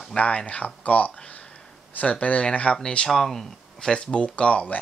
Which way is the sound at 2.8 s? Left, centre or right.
Centre.